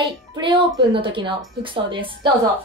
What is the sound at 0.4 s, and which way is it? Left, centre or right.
A woman's voice, centre.